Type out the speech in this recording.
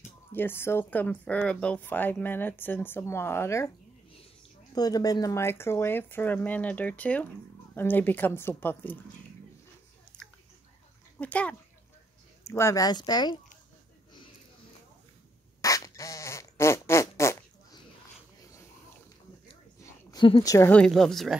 You soak them for about 5 minutes in some water. Put them in the microwave for a minute or two, and they become so puffy. What's that? You want raspberry? Charlie loves raspberry.